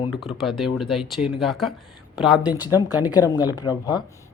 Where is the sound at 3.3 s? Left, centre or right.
Centre.